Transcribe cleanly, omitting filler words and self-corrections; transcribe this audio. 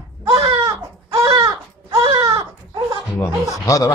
اللهم هذا.